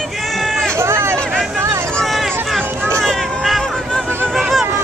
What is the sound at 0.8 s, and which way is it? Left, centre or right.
Hubbub, right.